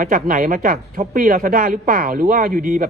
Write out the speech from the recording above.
มาจากไหนมาจาก Shopee Lazada หรือเปล่า หรือว่าอยู่ดีแบบ